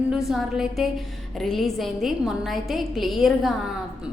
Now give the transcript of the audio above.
సార్లు అయితే రిలీజ్ అయింది. మొన్న అయితే క్లియర్గా.